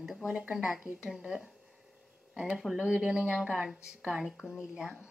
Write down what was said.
ഇതുപോലൊക്കെ ഉണ്ടാക്കിയിട്ടുണ്ട്. അതിന്റെ ഫുള്ള് വീഡിയോ ഒന്നും ഞാൻ കാണിക്കുന്നില്ല.